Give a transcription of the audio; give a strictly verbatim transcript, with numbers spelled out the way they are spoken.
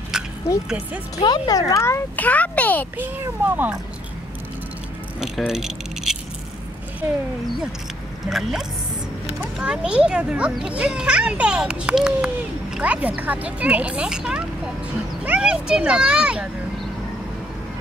We This is pear. Camera cabbage. Pear, Mama. Okay. Hey, yeah. Now let's put them Mommy, together. Look at the cabbage. Yay. Yeah. Let's cut it in a cabbage. Where is the knife? Together.